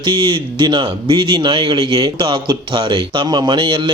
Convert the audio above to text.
ಪ್ರತಿದಿನ ಬೀದಿ ನಾಯಿಗಳಿಗೆ ಊಟ ಹಾಕುತ್ತಾರೆ. ತಮ್ಮ ಮನೆಯಲ್ಲೇ.